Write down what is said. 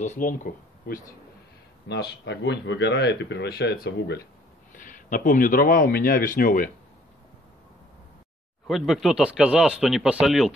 Заслонку, пусть наш огонь выгорает и превращается в уголь. Напомню, дрова у меня вишневые. Хоть бы кто-то сказал, что не посолил.